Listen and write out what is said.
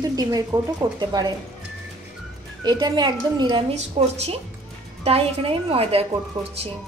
ডিমের কোটও করতে পারেন। এটা আমি একদম নিরামিষ করছি, তাই এখানে আমি ময়দার কোট করছি।